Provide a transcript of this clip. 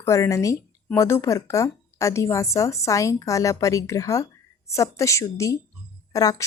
ವರ್ಣನೆ, ಮಧುಪರ್ಕ, ಅಧಿವಾಸ, ಸಾಯಂಕಾಲ ಪರಿಗ್ರಹ, ಸಪ್ತಶುದ್ಧಿ.